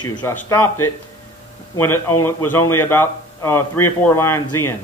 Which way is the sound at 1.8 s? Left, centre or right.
Centre.